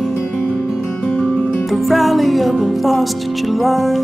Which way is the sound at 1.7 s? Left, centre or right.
Centre.